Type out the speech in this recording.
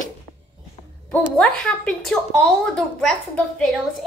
But what happened to all the rest of the fiddles?